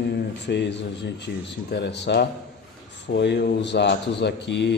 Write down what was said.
Fez a gente se interessar foi os atos aqui.